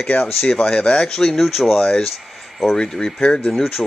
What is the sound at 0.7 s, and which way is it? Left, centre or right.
Speech, centre.